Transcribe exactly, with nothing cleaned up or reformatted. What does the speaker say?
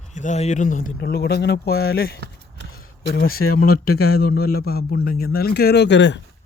ഇതായിരുന്നു. ഇതിന്റെ ഉള്ളിൽ കൂടെ അങ്ങനെ പോയാൽ ഒരു പക്ഷേ നമ്മളൊറ്റക്കായതുകൊണ്ട് വല്ല പാമ്പുണ്ടെങ്കിൽ എന്നാലും കയറി നോക്കറേ.